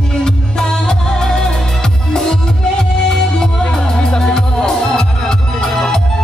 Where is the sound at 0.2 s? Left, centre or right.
Centre.